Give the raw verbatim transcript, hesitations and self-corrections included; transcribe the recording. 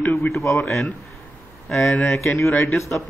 to B to power n. And uh, can you write this? The